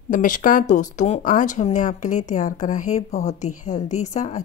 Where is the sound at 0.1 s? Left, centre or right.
Left.